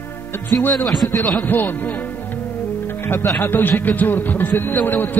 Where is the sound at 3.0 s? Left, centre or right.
Left.